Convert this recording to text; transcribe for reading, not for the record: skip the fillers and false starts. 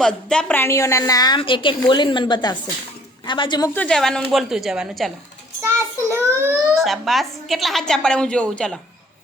બધા પ્રાણીઓના નામ એક એક બોલીને મને બતાવશે. આ બાજુ મૂકતું જવાનું ને બોલતું જવાનું. ચાલો. સસલું. શાબાશ. કેટલા સાચા પડે હું જોઉં. ચાલો.